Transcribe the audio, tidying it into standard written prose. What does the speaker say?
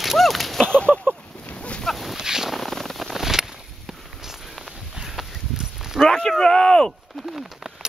Rock and roll!